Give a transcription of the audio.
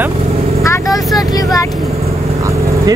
Adolf Tripathi.